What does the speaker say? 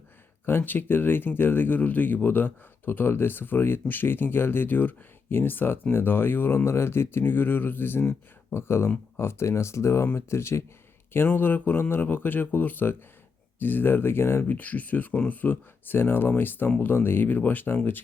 Kan Çiçekleri reytinglerde görüldüğü gibi o da totalde 0.70 reyting elde ediyor. Yeni saatinde daha iyi oranlar elde ettiğini görüyoruz dizinin. Bakalım haftayı nasıl devam ettirecek. Genel olarak oranlara bakacak olursak dizilerde genel bir düşüş söz konusu. Sen Ağlama İstanbul'dan da iyi bir başlangıç.